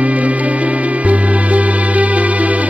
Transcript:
(no speech)